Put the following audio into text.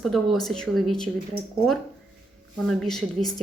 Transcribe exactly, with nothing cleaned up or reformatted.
Сподобалося чоловіче від Райкор. Воно більше двохсот.